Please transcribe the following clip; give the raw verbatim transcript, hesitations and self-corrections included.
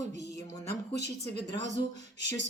Нам хочеться відразу щось.